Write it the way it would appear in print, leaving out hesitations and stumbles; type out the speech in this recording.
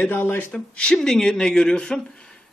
Vedalaştım. Şimdi ne görüyorsun?